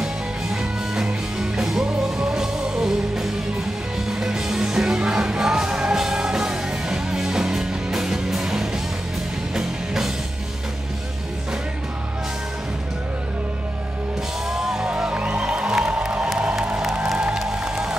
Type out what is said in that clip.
Whoa.